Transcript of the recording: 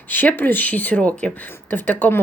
ще плюс 6 років, то в такому